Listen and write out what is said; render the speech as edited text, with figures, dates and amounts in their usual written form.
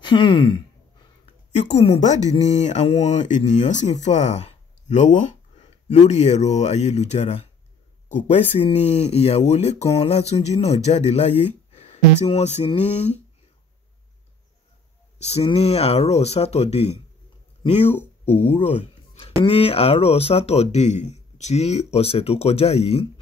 Ikú Mohbad ni àwọn èèyàn sì ń fà lọ́wọ́ lórí ẹ̀rọ ayélujára. Kò pẹ́ sí ní ìyàwó Lẹ́kan Látúnjì náà jáde láyé tí wọ́n sin ní àárọ̀ Sátọ̀dé ní òwúrọ̀ ní àárọ̀ Sátọ̀dé tí ọ̀sẹ̀ tó kọjá yìí.